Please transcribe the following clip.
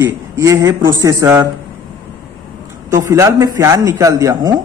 ये है प्रोसेसर। तो फिलहाल मैं फैन निकाल दिया हूं।